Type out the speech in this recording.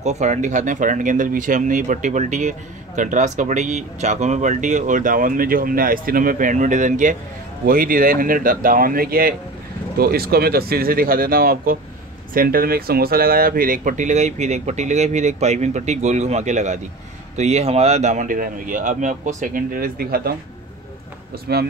को फ्रंट दिखाते हैं। फ्रंट के अंदर पीछे हमने ये पट्टी पलटी है, कंट्रास्ट कपड़े की चाकों में पलटी है और दामन में जो हमने आस्तीनों में पैंट में डिज़ाइन किया है वही डिज़ाइन हमने दामन में किया है। तो इसको मैं तफसील से दिखा देता हूँ आपको। सेंटर में एक समोसा लगाया, फिर एक पट्टी लगाई, फिर एक पट्टी लगाई, फिर एक पाइपिंग पट्टी गोल घुमा के लगा दी। तो ये हमारा दामन डिज़ाइन हो गया। अब मैं आपको सेकंड ड्रेस दिखाता हूँ। उसमें हम।